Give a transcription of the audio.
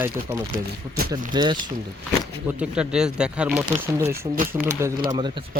কমে পেয়ে যাবেন। প্রত্যেকটা ড্রেস সুন্দর, প্রত্যেকটা ড্রেস দেখার মতো সুন্দর। এই সুন্দর সুন্দর ড্রেসগুলো আমাদের কাছে।